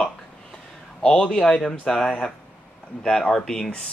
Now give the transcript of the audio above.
All the items that I have that are being